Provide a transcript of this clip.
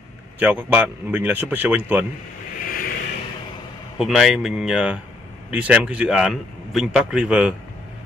Chào các bạn, mình là Super Sale Anh Tuấn. Hôm nay mình đi xem cái dự án Vinpark River.